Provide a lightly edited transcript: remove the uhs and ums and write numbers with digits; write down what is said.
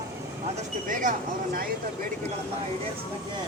ಆದಷ್ಟು ಬೇಗ ಅವರ ನ್ಯಾಯಯುತ ಬೇಡಿಕೆಗಳನ್ನು ಈಡೇರಿಸೋದಕ್ಕೆ.